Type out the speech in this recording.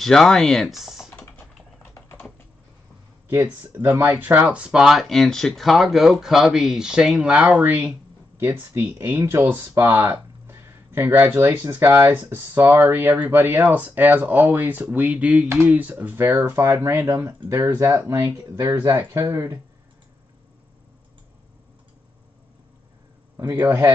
Giants gets the Mike Trout spot, and Chicago Cubbies, Shane Lowry gets the Angels spot. Congratulations, guys. Sorry, everybody else. As always, we do use verified random. There's that link. There's that code. Let me go ahead.